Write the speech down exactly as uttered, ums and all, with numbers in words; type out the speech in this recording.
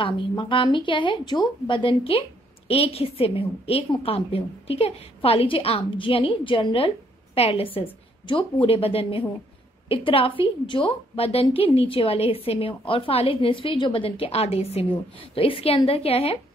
मकामी क्या है? जो बदन के एक हिस्से में हो, एक मुकाम पे हो, ठीक है। फालिज आम यानी जनरल पैरालिसिस जो पूरे बदन में हो, इतराफ़ी जो बदन के नीचे वाले हिस्से में हो, और फालिज निस्फी जो बदन के आधे हिस्से में हो। तो इसके अंदर क्या है?